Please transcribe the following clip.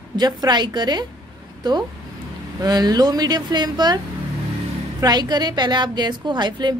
जब फ्राई करें तो लो मीडियम फ्लेम पर फ्राई करें। पहले आप गैस को हाई फ्लेम।